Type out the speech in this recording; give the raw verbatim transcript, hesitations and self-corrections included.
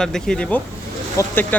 দেখিয়ে দেব প্রত্যেকটা।